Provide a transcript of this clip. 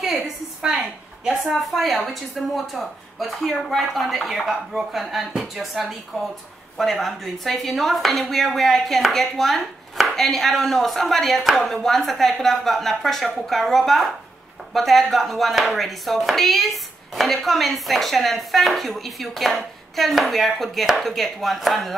Okay, this is fine. Yes, I have fire, which is the motor, but here right on the ear got broken and it just a leak out whatever I'm doing. So if you know of anywhere where I can get one, any, I don't know, somebody had told me once that I could have gotten a pressure cooker rubber, but I had gotten one already. So please, in the comment section, and thank you if you can tell me where I could get to get one online.